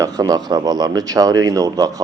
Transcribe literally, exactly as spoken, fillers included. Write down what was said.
Yakın akrabalarını çağırıyor, yine orada.